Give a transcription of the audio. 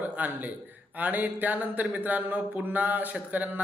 आणले. आणि त्यानंतर मित्रांनो, पुन्हा शेतकऱ्यांना.